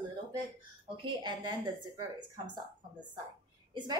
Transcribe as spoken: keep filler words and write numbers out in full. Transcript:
Little bit, okay, and then the zipper is comes up from the side. It's very